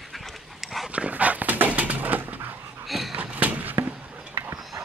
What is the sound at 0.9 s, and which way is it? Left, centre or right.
Dog, right.